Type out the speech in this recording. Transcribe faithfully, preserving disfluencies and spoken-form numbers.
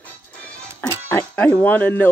I, I, I want to know.